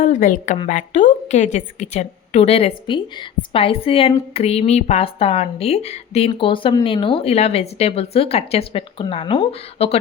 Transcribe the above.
Welcome back to KJ's Kitchen. Today recipe spicy and creamy pasta అండి. దీనికోసం నేను ఇలా వెజిటేబుల్స్ కట్ చేసి పెట్టుకున్నాను. ఒక